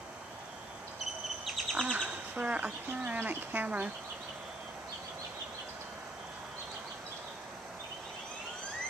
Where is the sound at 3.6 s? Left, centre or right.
Right.